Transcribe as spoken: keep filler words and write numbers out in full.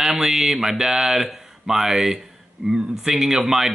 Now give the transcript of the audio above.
Family, my dad, my thinking of my